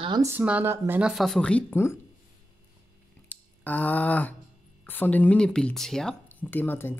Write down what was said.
Eins meiner Favoriten von den Mini-Builds her, indem man den